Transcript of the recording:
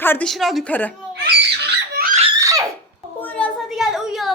Kardeşini al yukarı. Poyraz hadi gel uyuyalım.